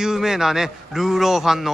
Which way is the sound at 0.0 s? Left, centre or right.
Centre.